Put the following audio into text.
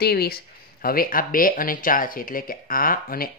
23. હવે આ 2 અને 4 છે, એટલે કે આ અને